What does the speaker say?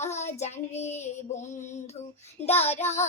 জান রে বন্ধু দাঁড়া।